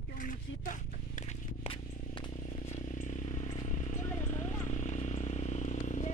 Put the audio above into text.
Yung musipak.